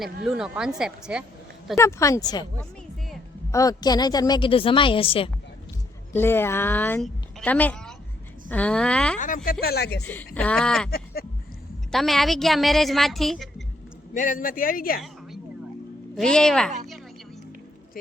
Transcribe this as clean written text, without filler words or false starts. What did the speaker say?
બ્લુનો concept છે તો fun છે. ઓકે, નહીતર મેં કીધું જમાઈ હશે. લે આન તમે હા. આરામ કરતા લાગે છે. હા, તમે આવી ગયા મેરેજમાંથી? મેરેજ માંથી આવી ગયા. વી આવ્યા.